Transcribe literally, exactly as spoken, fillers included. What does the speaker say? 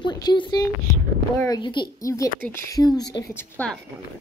Point two thing where you get you get to choose if it's platformer.